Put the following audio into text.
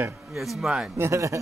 Yes, man.